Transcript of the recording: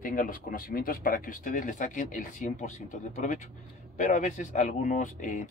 Tenga los conocimientos para que ustedes le saquen el 100% de provecho. Pero a veces algunos